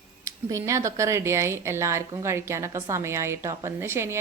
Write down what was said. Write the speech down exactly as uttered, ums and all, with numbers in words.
പിന്നെ അതൊക്കെ റെഡിയായി, എല്ലാവർക്കും കഴിക്കാനൊക്കെ സമയമായിട്ടോ. അപ്പം ഇന്ന് ശനി.